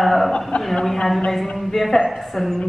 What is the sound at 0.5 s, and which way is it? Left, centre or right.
Speech, left.